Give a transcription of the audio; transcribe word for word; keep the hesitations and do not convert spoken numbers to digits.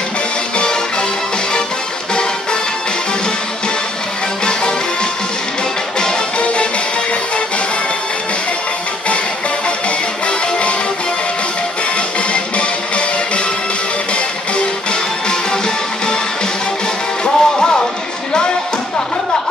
好好，一起来，安打安打。